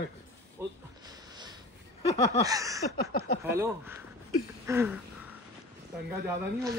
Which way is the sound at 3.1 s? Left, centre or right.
Left.